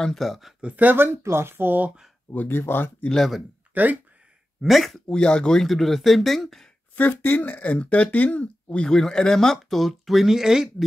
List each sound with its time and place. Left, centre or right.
0.0 s speech: centre
0.6 s speech: right
2.3 s speech: left
3.1 s speech: centre
3.7 s speech: right
4.6 s speech: centre
5.0 s speech: centre
7.0 s speech: left; by 10.7 s centre